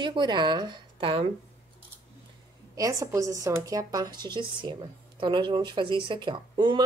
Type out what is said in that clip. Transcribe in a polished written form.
Segurar, tá? Essa posição aqui é a parte de cima. Então, nós vamos fazer isso aqui, ó. Uma